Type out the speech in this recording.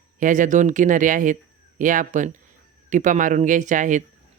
ह्या ज्या दोन किनारी आहेत या आपण टिपा मारून घ्यायच्या आहेत.